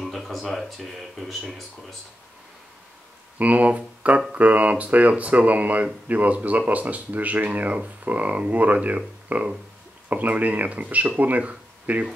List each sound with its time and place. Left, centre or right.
0.0 s speech: centre
3.3 s speech: right